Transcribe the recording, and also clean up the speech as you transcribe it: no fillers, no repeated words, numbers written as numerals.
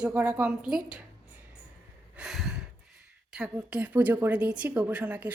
পুজো করা কমপ্লিট, ঠাকুরকে পুজো করে দিয়েছি, গোপুসোনাকে।